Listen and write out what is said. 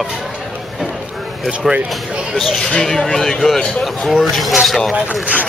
It's great. This is really, really good. I'm gorging myself.